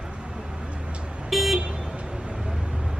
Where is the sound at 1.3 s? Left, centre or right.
Centre.